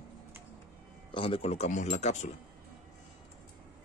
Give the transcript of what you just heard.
Es donde colocamos la cápsula.